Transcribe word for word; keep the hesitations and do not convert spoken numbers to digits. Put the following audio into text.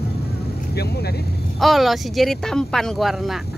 Yang mana di? Olo, si Jerry Tampan goarna.